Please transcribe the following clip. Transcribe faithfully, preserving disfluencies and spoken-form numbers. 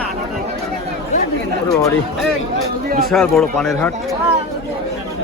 ওরে বাবারে, বিশাল বড় পানের হাট।